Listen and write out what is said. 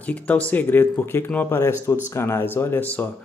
Aqui que tá o segredo, por que que não aparece todos os canais? Olha só.